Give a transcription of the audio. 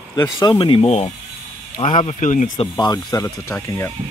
There's so many more. I have a feeling it's the bugs that it's attacking it.